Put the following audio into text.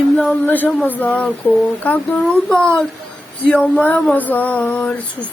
Bizimle anlaşamazlar. Korkaklar onlar. Bizi anlayamazlar. Sus.